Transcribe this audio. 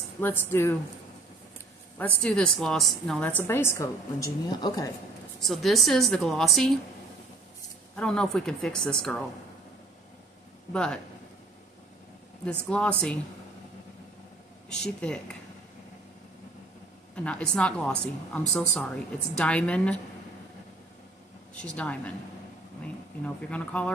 Let's do this gloss. No, that's a base coat, Lengenia. Okay, so this is the glossy. I don't know if we can fix this girl, but this glossy, she thick. And it's not glossy. I'm so sorry. It's diamond. She's diamond. I mean, you know, if you're going to call her